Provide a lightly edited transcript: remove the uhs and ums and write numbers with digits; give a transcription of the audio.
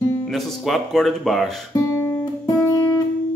Nessas quatro cordas de baixo.